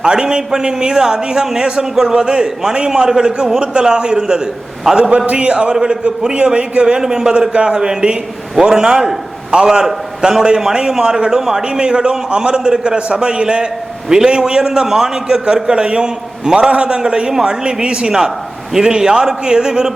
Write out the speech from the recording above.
அடிமை பெண்ணின் மீது அதிகம் நேசம் கொள்வது மனைவிமார்களுக்கு உறுத்தலாக இருந்தது. அது பற்றி அவர்களுக்கு புரிய வைக்க வேண்டும் என்பதற்காக வேண்டி ஒரு நாள் அவர் தன்னுடைய மனைவிமார்களும் அடிமைகளும் அமர்ந்திருக்கிற சபையிலே விலை உயர்ந்த மாணிக்க கற்களையும் மரகதங்களையும் அள்ளி வீசினார். இதில் யாருக்கு எது விருப்பம்?